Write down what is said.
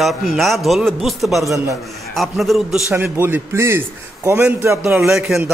আপনি না ধরলে বুঝতে পারবেন না। আপনাদের উদ্দেশ্যে আমি বলি, প্লিজ কমেন্টে আপনারা লেখেন।